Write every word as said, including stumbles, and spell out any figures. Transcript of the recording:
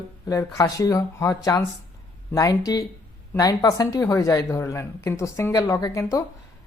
খাসি হওয়ার chance ninety nine পার্সেন্টই হয়ে যায় ধরলেন, কিন্তু সিঙ্গেল লকে কিন্তু।